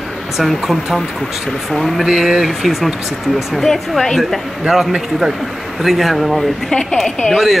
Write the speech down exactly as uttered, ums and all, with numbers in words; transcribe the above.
Alltså en kontantkortstelefon, men det finns nog inte på Citygross kanske. Det tror jag inte. Det, det hade varit mäktigt dock. Ringa hem när man vill. Det var det.